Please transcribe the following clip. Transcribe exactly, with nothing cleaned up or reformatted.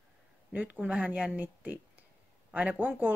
Nyt kun vähän jännitti, aina kun on.